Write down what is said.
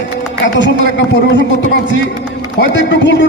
এত সুন্দর একটা পরিবেশন করতে পারছি। হয়তো একটু ভুল।